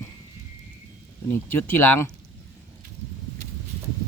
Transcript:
ตัวนี้จุดที่หลัง